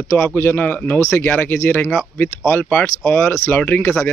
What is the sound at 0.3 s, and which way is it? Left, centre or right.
Speech, left.